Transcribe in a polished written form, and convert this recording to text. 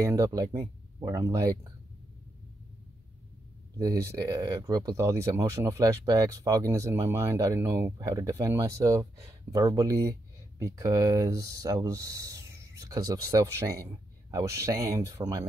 End up like me, where I'm like, I grew up with all these emotional flashbacks, fogginess in my mind. I didn't know how to defend myself verbally because of self-shame. I was shamed for my